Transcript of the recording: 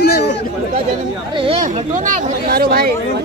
अरे हटो ना मारो भाई।